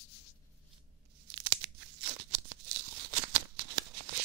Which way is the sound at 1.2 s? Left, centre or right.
Right.